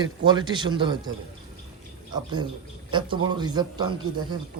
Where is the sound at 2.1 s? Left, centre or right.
Centre.